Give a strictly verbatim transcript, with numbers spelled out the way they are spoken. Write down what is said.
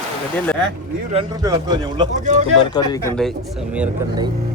റെഡിയല്ലേ? നീ രണ്ട് റുപ്യ കത്തോ ഞാൻ ഉള്ള. അക്ബർക്കവിടെ ഇരിക്കുന്നുണ്ട്, സമീർക്കുണ്ട്.